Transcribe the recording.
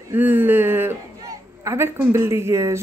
عبالكم باللي.